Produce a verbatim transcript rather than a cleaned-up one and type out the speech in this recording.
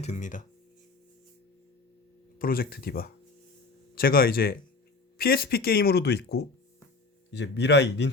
듭니다. 프로젝트 디바. 제가 이제 PSP 게임으로도 있고 이제 미라이.